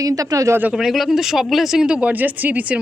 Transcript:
কিন্তু আপনারা যোগাযোগ করবেন। এগুলো কিন্তু সবগুলো হচ্ছে কিন্তু গর্জিয়াস থ্রি পিসের।